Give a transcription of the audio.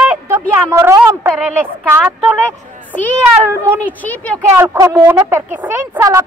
Dobbiamo rompere le scatole sia al municipio che al comune, perché senza la